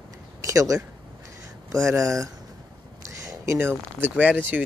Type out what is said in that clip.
Killer. But, you know, the gratitude.